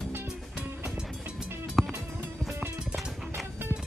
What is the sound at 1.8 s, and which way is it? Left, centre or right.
Music, centre.